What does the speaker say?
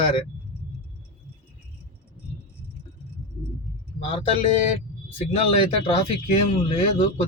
Marathahalli signal అయితే traffic ఏం లేదు.